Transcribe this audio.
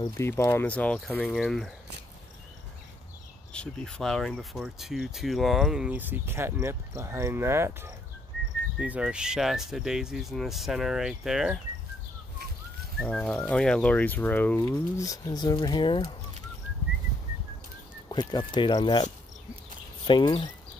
The Beebalm is all coming in. Should be flowering before too long. And you see catnip behind that. These are Shasta daisies in the center right there. Oh yeah, Lori's rose is over here. Quick update on that thing.